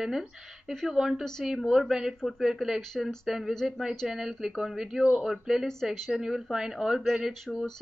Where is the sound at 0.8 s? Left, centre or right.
Centre.